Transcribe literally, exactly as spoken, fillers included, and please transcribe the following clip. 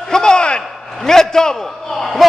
Come on! Give me that double. Come on.